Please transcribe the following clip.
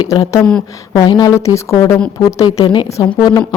రథం వాయినాలు తీసుకోవడం పూర్తయితేనే సంపూర్ణం.